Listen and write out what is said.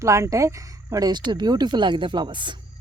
ಪ್ಲಾಂಟೇ. ನೋಡಿ, ಎಷ್ಟು ಬ್ಯೂಟಿಫುಲ್ ಆಗಿದೆ ಫ್ಲವರ್ಸ್.